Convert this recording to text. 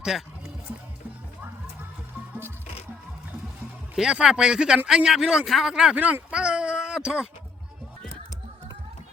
แท้ แหฟ้าไปก็คือกันไอ้ยาพี่น้องขาวอักลากพี่น้องป้าโท